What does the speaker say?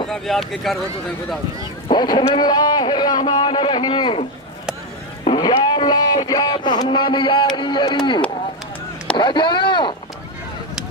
بسم اللہ الرحمن الرحیم۔ یا اللہ، یا محمد، یا علی علی۔ سڄݨ۔